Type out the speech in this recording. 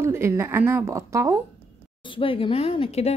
اللي أنا بقطعه. بصوا بقى يا جماعة، أنا كده.